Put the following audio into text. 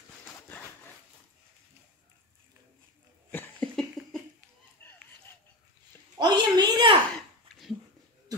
Oye, mira.